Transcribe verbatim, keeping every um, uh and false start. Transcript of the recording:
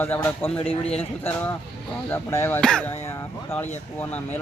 આજે આપણે comedy video નથી ઉતારવા, તો આજે આપણે આવ્યા છીએ અહીંયા કાળિયા કુવાના મેળા.